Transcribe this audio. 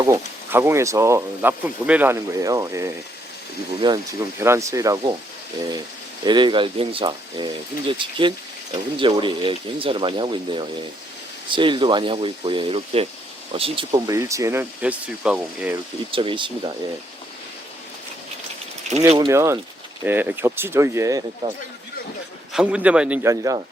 가공해서 납품 도매를 하는 거예요. 예. 여기 보면 지금 계란 세일하고, 예, LA 갈비 행사, 예, 훈제 치킨, 훈제 오리, 예, 이렇게 행사를 많이 하고 있네요. 예. 세일도 많이 하고 있고, 예, 이렇게 신축 건물 1층에는 베스트 육가공, 예, 이렇게 입점해 있습니다. 예. 동네 보면, 예, 겹치죠. 이게 딱 한 군데만 있는 게 아니라.